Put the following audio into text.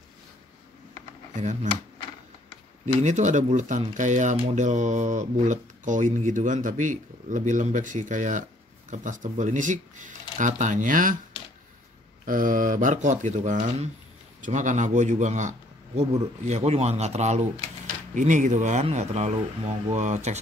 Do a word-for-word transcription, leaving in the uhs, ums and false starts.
Ya kan? Nah, di ini tuh ada buletan kayak model bulat koin gitu kan, tapi lebih lembek sih, kayak kertas tebal. Ini sih katanya eh, barcode gitu kan. Cuma karena gue juga nggak, gue ya gue juga nggak terlalu ini gitu kan, nggak terlalu mau gue cek.